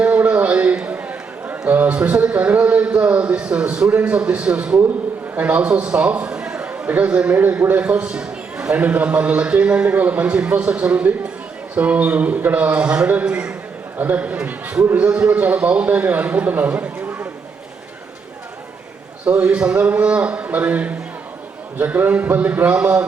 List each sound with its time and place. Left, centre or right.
0.0 s a sound: right
1.5 s a man's voice: right
5.4 s a man's voice: right
19.2 s a man's voice: right